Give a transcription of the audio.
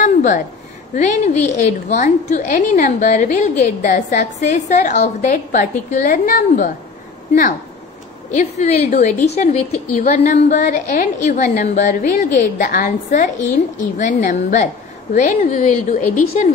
Number. When we add 1 to any number, we'll get the successor of that particular number. Now, if we will do addition with even number and even number, we'll get the answer in even number. When we will do addition